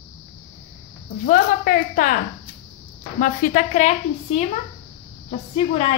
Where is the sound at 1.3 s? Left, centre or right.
Left.